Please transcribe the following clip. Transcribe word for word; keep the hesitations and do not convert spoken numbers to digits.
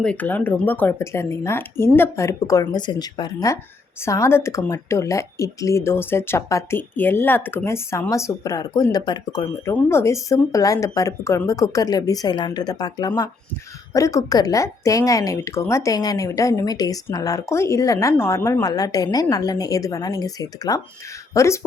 வைக்கலான்னு ரொம்ப குழப்பத்தில் இருந்தீங்கன்னா இந்த பருப்பு குழம்பு செஞ்சு பாருங்கள். சாதத்துக்கு மட்டும் இல்லை, இட்லி, தோசை, சப்பாத்தி எல்லாத்துக்குமே செம்ம சூப்பராக இருக்கும் இந்த பருப்பு குழம்பு. ரொம்பவே சிம்பிளாக இந்த பருப்பு குழம்பு குக்கரில் எப்படி செய்யலான்றதை பார்க்கலாமா? ஒரு குக்கரில் தேங்காய் எண்ணெய் விட்டுக்கோங்க. தேங்காய் எண்ணெய் விட்டால் இன்னுமே டேஸ்ட் நல்லாயிருக்கும். இல்லைன்னா நார்மல் மல்லாட்டை எண்ணெய், நல்லெண்ணெய் எது வேணால் நீங்கள் சேர்த்துக்கலாம். ஒரு ஸ்பூன்.